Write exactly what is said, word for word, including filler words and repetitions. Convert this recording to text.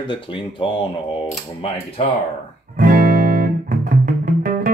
The clean tone of my guitar.